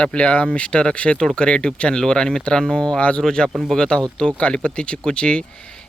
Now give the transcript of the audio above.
आपल्या मिस्टर अक्षय तोडकर यूट्यूब चॅनलवर. आणि मित्रांनो, आज रोजी आपण बघत आहोत तो कालीपत्ती चिक्कूची.